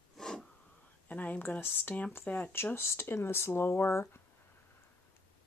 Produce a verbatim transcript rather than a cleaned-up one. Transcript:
And I am gonna stamp that just in this lower